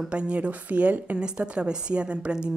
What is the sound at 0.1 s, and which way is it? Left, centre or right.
A woman's voice, right.